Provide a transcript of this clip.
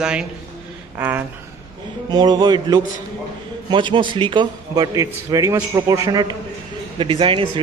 Design, and moreover it looks much more sleeker, but it's very much proportionate. The design is